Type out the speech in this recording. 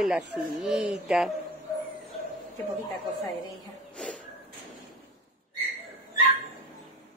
La sillita. Qué poquita cosa eres, hija.